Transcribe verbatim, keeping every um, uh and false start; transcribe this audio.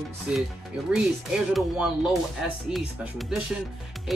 See it. It reads Air Jordan one Low S E Special Edition.